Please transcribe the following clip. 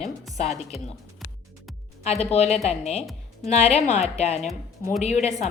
സാധിക്കുന്നു. അതുപോലെ തന്നെ നര മാറ്റാനും മുടിയുടെ